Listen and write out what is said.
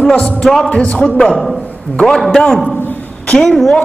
Stopped his khutbah, got down, came walking.